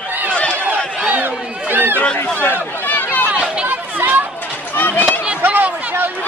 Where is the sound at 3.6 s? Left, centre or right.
Right.